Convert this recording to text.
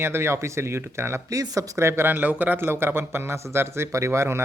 यादव या official YouTube चॅनलला please subscribe करा आणि लवकरात लवकर आपण 50,000चे परिवार होणार.